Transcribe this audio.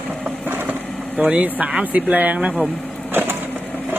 ตัวนี้30แรงนะผม